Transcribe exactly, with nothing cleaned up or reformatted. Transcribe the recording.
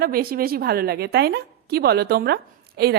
বেশি বেশি ভালো লাগে, তাই না? কি বলো তোমরা? এই।